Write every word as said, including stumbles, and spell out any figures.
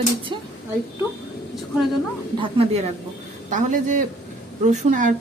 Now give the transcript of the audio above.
দিচ্ছি আর একটু কিছুক্ষণের জন্য ঢাকনা দিয়ে রাখবো, তাহলে যে রসুন আর।